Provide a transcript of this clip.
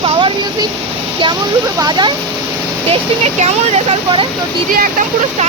Power music কেমন রূপে বাজায়, টেস্টিংয়ে কেমন রেজাল্ট করে। তো ডিজে একদম পুরো।